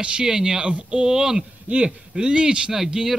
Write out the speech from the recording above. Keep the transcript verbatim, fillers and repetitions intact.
Обращение в ООН и лично генерал.